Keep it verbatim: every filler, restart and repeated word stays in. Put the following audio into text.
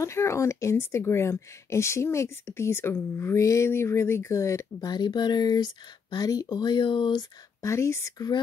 Found her on Instagram, and she makes these really, really good body butters, body oils, body scrubs.